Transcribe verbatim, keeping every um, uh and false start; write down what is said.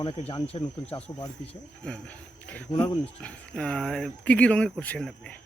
অনেকে জানছে, নতুন চাষও বাড়তিছে, এর গুণাগুণ নিশ্চয়ই বেশি। আহ, কি কি রঙের করছেন আপনি?